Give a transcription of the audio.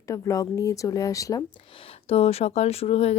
একটা ব্লগ নিয়ে চলে আসলাম। তো সকাল শুরু হয়ে।